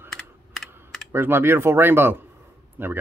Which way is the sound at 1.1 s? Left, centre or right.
Right.